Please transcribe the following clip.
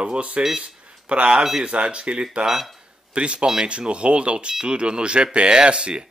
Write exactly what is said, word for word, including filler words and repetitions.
Vocês para avisar de que ele está, principalmente no Hold Altitude ou no G P S.